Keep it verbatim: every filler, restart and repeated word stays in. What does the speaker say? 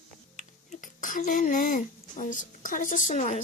이렇게 카레는 완성, 카레 소스는 완성.